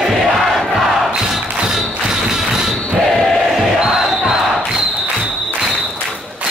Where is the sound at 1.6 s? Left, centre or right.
Centre.